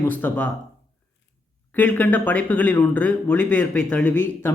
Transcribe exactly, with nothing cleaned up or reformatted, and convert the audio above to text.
முஸ்தபா. கீழ்க்கண்ட படைப்புகளில் ஒன்று மொழிபெயர்ப்பை தழுவி.